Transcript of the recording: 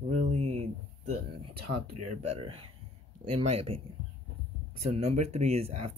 Really, the top three are better, in my opinion. So number 3 is After.